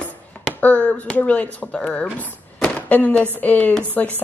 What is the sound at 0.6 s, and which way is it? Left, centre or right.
Speech, centre.